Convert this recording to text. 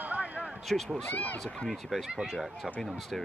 Streetsports is a community-based project. I've been on the steering